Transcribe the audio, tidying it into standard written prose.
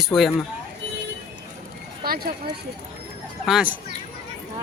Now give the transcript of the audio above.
હોય એમાં? 5 હશે. 5.